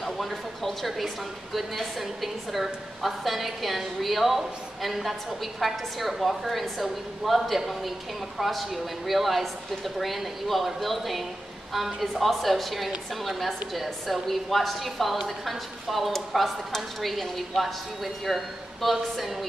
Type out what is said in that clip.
A wonderful culture based on goodness and things that are authentic and real, and that's what we practice here at Walker. And so we loved it when we came across you and realized that the brand that you all are building is also sharing similar messages. So we've watched you follow across the country, and we've watched you with your books, and we